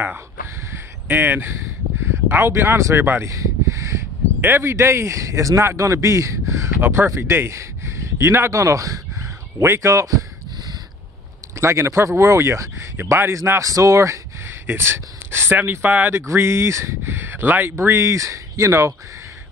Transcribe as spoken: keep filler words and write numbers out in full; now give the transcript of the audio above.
And I will be honest with everybody, every day is not gonna be a perfect day. You're not gonna wake up like in the perfect world, your, your body's not sore, it's seventy-five degrees, light breeze, you know.